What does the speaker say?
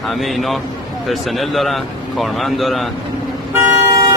همه اینا پرسنل دارن، کارمند دارن.